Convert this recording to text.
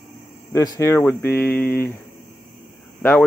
This here would be, that would